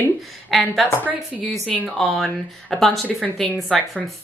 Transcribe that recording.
And that's great for using on a bunch of different things, like from